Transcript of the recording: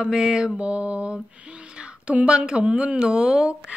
다음에 뭐 동방견문록,